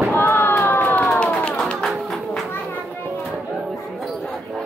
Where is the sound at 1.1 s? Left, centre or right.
Centre.